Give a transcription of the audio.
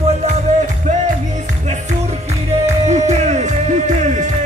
El ave fénix resurgiré. Ustedes, ustedes.